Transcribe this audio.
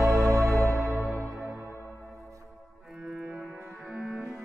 (no speech)